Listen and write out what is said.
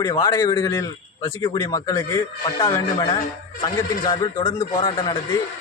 வாடகை வீடுகளில் வசிக்கக்கூடிய மக்களுக்கு பட்டா வேண்டும் என சங்கத்தின் சார்பில் தொடர்ந்து போராட்டம் நடத்தி.